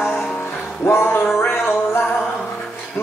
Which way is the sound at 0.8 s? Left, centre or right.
Left.